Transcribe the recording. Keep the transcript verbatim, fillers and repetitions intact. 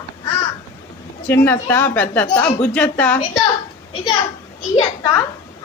చిన్నత్త, పెద్దత్త, బుజ్జత్త. ఇదో ఇదో ఈ అత్త.